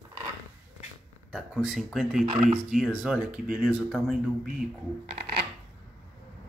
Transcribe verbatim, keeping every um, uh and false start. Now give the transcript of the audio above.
Tá com cinquenta e três dias, olha que beleza o tamanho do bico.